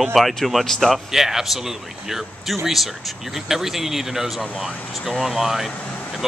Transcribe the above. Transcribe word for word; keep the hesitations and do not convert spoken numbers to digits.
Don't buy too much stuff. Yeah, absolutely. You're do research. You can everything you need to know is online. Just go online and look.